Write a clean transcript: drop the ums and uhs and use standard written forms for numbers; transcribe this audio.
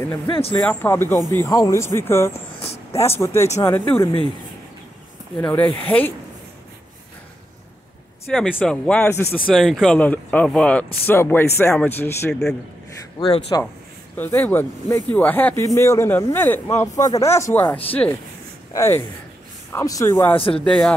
And eventually I'm probably gonna be homeless because that's what they trying to do to me. You know, they hate. Tell me something. Why is this the same color of Subway sandwich and shit, nigga? Real talk. Because they would make you a happy meal in a minute, motherfucker. That's why. Shit. Hey, I'm streetwise to the day I